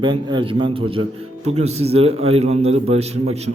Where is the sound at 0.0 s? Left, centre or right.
Centre.